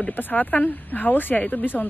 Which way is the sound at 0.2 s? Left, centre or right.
Left.